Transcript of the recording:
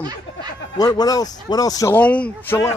What else? What else? Shalom? Shalom.